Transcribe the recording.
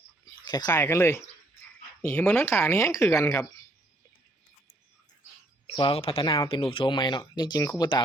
คล้ายๆกันเลย นี่เบิ่งทางข้างนี่แฮงคือกันครับ เพราะว่าก็พัฒนามาเป็นรูปโฉมใหม่เนาะจริงๆคูโบต้า